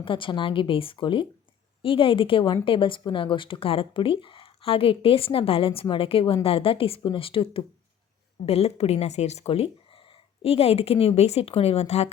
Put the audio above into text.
ಚೆನ್ನಾಗಿ ಬೇಯಿಸ್ಕೊಳ್ಳಿ. ಈಗ ಇದಕ್ಕೆ 1 ಟೇಬಲ್ ಸ್ಪೂನ್ ಆಗೋಷ್ಟು ಖಾರದ ಪುಡಿ, ಹಾಗೆ ಟೇಸ್ಟ್ನ ಬ್ಯಾಲೆನ್ಸ್ ಮಾಡೋಕ್ಕೆ ಒಂದು ಅರ್ಧ ಟೀ ಸ್ಪೂನಷ್ಟು ಬೆಲ್ಲದ ಪುಡಿನ ಸೇರಿಸ್ಕೊಳ್ಳಿ. ಈಗ ಇದಕ್ಕೆ ನೀವು ಬೇಯಿಸಿಟ್ಕೊಂಡಿರುವಂತಹ.